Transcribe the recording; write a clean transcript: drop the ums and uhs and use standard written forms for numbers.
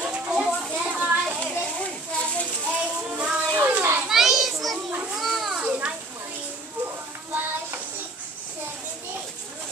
4, 5, 6, 7, 8, 9, 10. Mine is looking long. 3, 4, 5, 6, 7, 8.